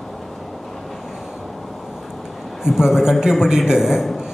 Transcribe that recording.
இப்போ அதை கண்டினியூ பண்ணிட்டு.